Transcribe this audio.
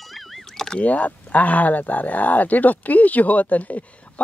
યાર હાલે તારે, હાલે ટીટો પી ગયો હોત ને.